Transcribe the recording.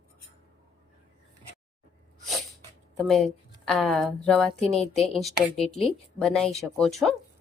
તમે આ રવાથી નહીં તે ઇન્સ્ટન્ટ ઇડલી બનાવી શકો છો.